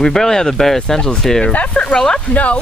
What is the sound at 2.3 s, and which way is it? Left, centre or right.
Speech, left.